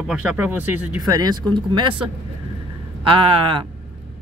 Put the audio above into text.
Vou mostrar para vocês a diferença quando começa a